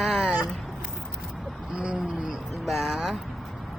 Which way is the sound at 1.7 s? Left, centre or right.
Right.